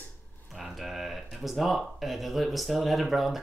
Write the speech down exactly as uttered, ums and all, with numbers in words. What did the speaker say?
And uh, it was not. Uh, the loot was still in Edinburgh on the